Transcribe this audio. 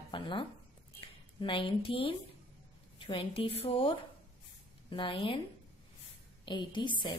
பண்ணலாம். 19, 24, 9, 87.